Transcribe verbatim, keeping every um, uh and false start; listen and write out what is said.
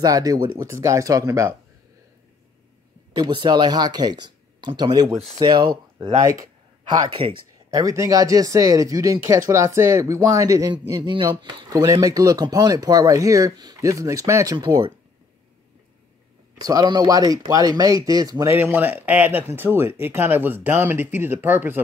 Idea what, what this guy's talking about. It would sell like hotcakes. I'm talking about it would sell like hotcakes. Everything I just said, if you didn't catch what I said, rewind it and, and you know, 'cause when they make the little component part right here, this is an expansion port. So I don't know why they why they made this when they didn't wanna add nothing to it. It kind of was dumb and defeated the purpose of